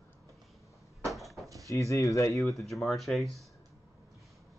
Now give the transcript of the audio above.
GZ, was that you with the Ja'Marr Chase?